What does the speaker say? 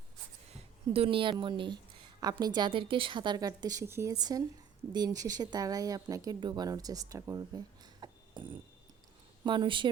দুনিয়ার মনি, আপনি যাদেরকে সাঁতার কাটতে শিখিয়েছেন, দিন শেষে তারাই আপনাকে ডোবানোর চেষ্টা করবে। মানুষের।